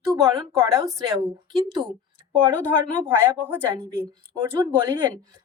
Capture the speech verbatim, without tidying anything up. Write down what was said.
মৃত্যুবরণ করাও শ্রেয়, কিন্তু পরধর্ম ভয়াবহ জানিবে। অর্জুন বলিলেন।